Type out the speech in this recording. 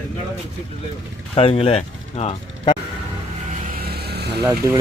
കഴുങ്ങല്ലേ? ആ, നല്ല അടിപൊളി.